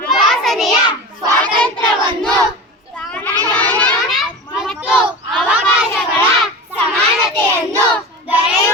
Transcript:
ಉಪಾಸನೆಯ ಸ್ವಾತಂತ್ರ್ಯವನ್ನು ಮತ್ತು ಅವಕಾಶಗಳ ಸಮಾನತೆಯನ್ನು.